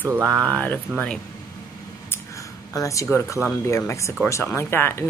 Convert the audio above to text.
A lot of money. Unless you go to Colombia or Mexico or something like that. And